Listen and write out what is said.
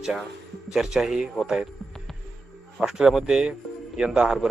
चर्चाही होत आहेत. ऑस्ट्रेलियामध्ये यंदा हरभरा.